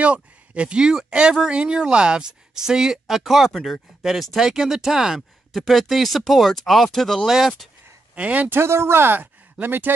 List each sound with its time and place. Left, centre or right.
0.0 s speech: centre
8.1 s speech: right
8.5 s speech: right